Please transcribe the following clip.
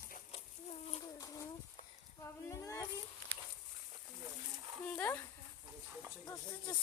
Bunları ne yapayım? Şimdi.